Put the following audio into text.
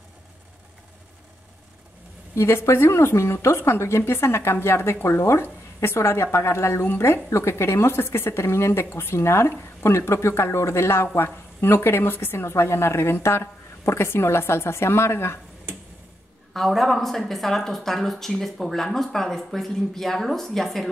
Y después de unos minutos, cuando ya empiezan a cambiar de color, es hora de apagar la lumbre. Lo que queremos es que se terminen de cocinar con el propio calor del agua. No queremos que se nos vayan a reventar, porque si no la salsa se amarga. Ahora vamos a empezar a tostar los chiles poblanos para después limpiarlos y hacerlos.